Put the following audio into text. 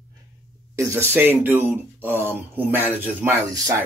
Is the same dude who manages Miley Cyrus.